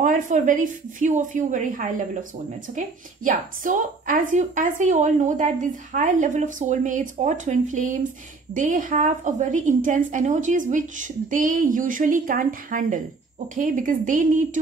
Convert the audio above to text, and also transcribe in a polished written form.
Or for very few of you, very high level of soulmates. Okay, yeah, so as we all know that these high level of soulmates or twin flames, they have a very intense energies which they usually can't handle. Okay, because they need to